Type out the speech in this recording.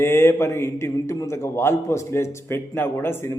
ఏ పని ఇంటి ముందుకు వాల్ పోస్ట్ లేచి పెట్టినా కూడా సినిమా.